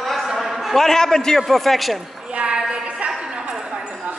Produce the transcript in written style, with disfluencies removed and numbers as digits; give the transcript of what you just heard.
What happened to your perfection? Yeah, they just have to know how to find them up.